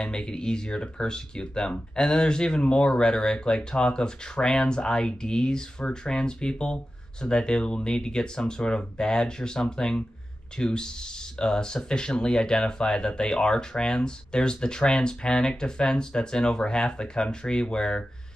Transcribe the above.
And make it easier to persecute them. And then there's even more rhetoric, like talk of trans IDs for trans people, so that they will need to get some sort of badge or something to sufficiently identify that they are trans. There's the trans panic defense that's in over half the country, where